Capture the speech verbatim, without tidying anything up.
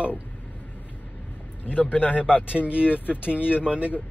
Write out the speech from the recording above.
You done been out here about ten years, fifteen years, my nigga.